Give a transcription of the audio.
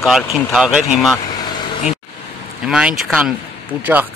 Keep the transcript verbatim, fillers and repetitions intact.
Կարգին թաղ էր, հիմա հիմա ինչքան պուճախ։